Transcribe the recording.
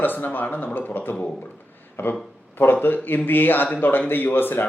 പ്രശ്നമാണ് നമ്മൾ പുറത്ത് പോകുമ്പോൾ. അപ്പം പുറത്ത് MBA ആദ്യം തുടങ്ങിയത് US-ലാണ്.